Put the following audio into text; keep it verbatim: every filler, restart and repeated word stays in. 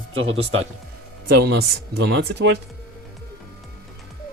Цього достатньо. Це у нас дванадцять вольт.